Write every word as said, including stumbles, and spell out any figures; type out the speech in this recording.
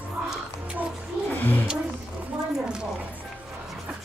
Oh, that scene, it was wonderful.